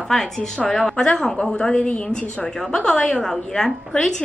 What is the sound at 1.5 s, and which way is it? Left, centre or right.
Speech, centre.